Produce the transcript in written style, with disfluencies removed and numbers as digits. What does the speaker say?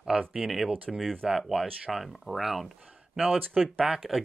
of being able to move that WiseChime around. Now let's click back.